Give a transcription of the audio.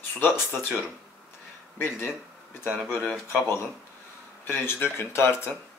Suda ıslatıyorum. Bildiğin bir tane böyle kap alın. Pirinci dökün, tartın.